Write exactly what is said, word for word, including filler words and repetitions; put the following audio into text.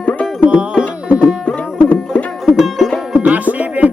বন্ধু আসিবে।